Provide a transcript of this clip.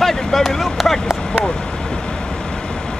Package, baby, a little practice report.